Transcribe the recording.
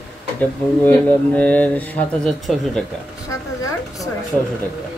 এটা পড়বে হলো আপনার 7600 টাকা। 7600 টাকা।